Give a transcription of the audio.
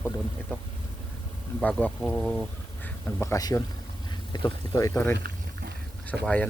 Ko doon ito. Bago ako nagbakasyon. Ito rin. Kasabayan.